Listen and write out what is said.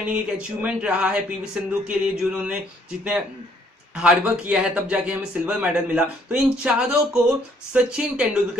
एक अचीवमेंट रहा है पीवी सिंधु के लिए, जो उन्होंने जितने हार्डवर्क किया है तब जाके हमें सिल्वर मेडल मिला। तो इन चारों को सचिन तेंदुलकर।